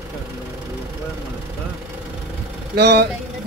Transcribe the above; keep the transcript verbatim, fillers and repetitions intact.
Lo, lo puede molestar. Lo,